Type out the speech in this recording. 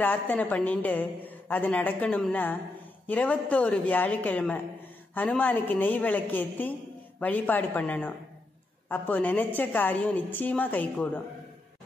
பிரார்த்தனை பண்ணிட்டு அது நடக்கணும்னா 21 வியாழக்கிழமை ஹனுமானுக்கு நெய் விளக்கேற்றி வழிபாடு பண்ணணும். அப்போ நினைச்ச காரியம் நிச்சயமாக கைகூடும்.